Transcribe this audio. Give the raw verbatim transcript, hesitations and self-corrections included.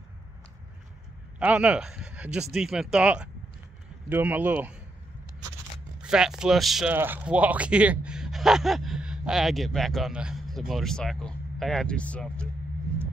I don't know. Just deep in thought, doing my little fat flush uh, walk here. I gotta get back on the, the motorcycle. I gotta do something.